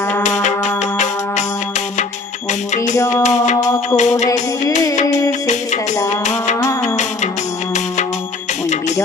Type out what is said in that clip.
उन वीरों को है दिल से सलाम, उन वीरों।